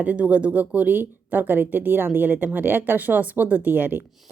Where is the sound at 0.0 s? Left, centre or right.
Right.